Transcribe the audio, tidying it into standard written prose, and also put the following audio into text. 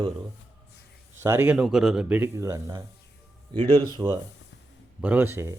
ಅವರು ಸಾರಿಗೆ ನೌಕರರ ಬೇಡಿಕೆಗಳನ್ನು ಈಡೇರಿಸುವ ಭರವಸೆ.